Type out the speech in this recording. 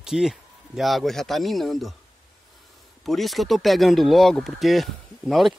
Aqui, e a água já tá minando, ó. Por isso que eu tô pegando logo, porque na hora que